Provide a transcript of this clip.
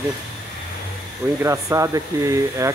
O engraçado é que é